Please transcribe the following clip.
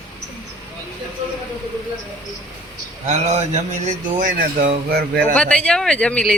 હાલો, જમી લીધું હોય ને તો ઘર ભેરા. ઊભા થઈ જાવ હવે, જમી લીધું.